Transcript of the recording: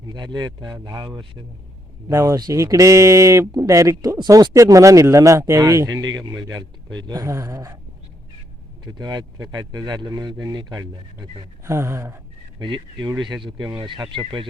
झाले आता 10 वर्ष झाले. 10 वर्ष. इकडे डायरेक्ट संस्थेत म्हणा नेलं ना त्यावेळी? हँडिकॅपमध्ये आलतो पहिलं. हां हां तर तेव्हा ते काय तर झालं म्हणून त्यांनी काढलं असं. हां हां म्हणजे एवढीशा चुकीमुळे साफसफाईचं.